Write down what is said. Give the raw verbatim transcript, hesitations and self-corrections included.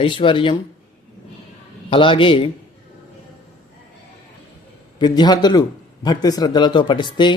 ఐశ్వర్యం, అలాగే విద్యార్థులు భక్తి శ్రద్ధలతో పఠిస్తే.